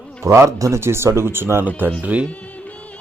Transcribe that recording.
ప్రార్థన చేసి అడుగుచున్నాను తండ్రి.